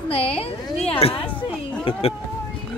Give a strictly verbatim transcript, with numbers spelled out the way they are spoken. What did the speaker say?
Né? Viagem.